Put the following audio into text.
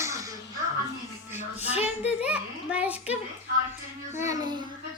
Şimdi de başka bir tane.